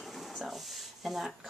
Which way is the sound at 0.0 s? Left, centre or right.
Centre.